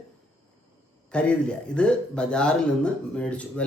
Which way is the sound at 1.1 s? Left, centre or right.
Centre.